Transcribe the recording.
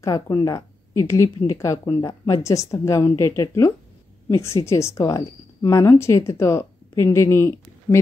కాకుండా, ఇడ్లీ పిండి కాకుండా మధ్యస్థంగా ఉండేటట్లు మిక్సీ చేసుకోవాలి. మనం చేతితో పిండిని.